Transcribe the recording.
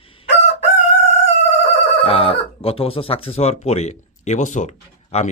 আর গত বছর সাকসেস হওয়ার পরে এবছর আমি